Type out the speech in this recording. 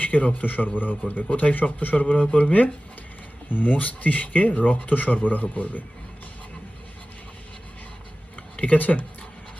রক্ত সরবরাহ করবে। কোথায় রক্ত সরবরাহ করবে? মস্তিষ্কে রক্ত সরবরাহ করবে। ঠিক আছে?